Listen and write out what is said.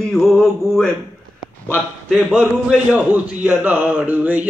ಹೋಗುವೆ ಮತ್ತೆ ಬರುವೆಯ ಹುಸಿಯ ನಾಡುವೆಯ.